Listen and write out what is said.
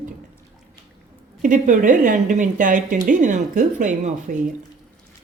ഇതിപ്പോൾ ഇവിടെ 2 മിനിറ്റ് ആയിട്ടുണ്ട്. ഇനി നമുക്ക് ഫ്ലെയിം ഓഫ് ചെയ്യാം.